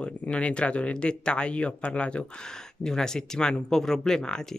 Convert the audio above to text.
Non è entrato nel dettaglio, ha parlato di una settimana un po' problematica.